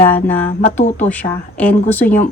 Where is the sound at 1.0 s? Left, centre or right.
Centre.